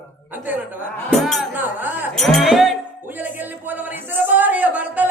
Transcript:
అంతేనంటవా? పూజలకి వెళ్ళిపోదామని ఇద్దరు భార్య భర్తలు.